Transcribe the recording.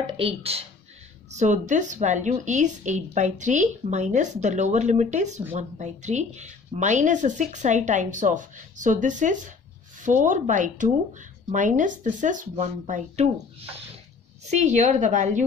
8. So this value is 8 by 3 minus the lower limit is 1 by 3 minus a 6i times of. So this is 4 by 2 minus this is 1 by 2. See here the value.